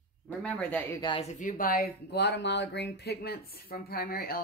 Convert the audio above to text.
Remember that, you guys, if you buy Guatemala green pigments from Primary